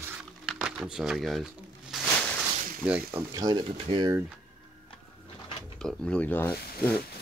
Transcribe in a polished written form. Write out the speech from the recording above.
I'm sorry, guys. I mean, I'm kind of prepared, but I'm really not.